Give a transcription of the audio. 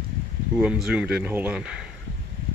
Ooh, I'm zoomed in, hold on.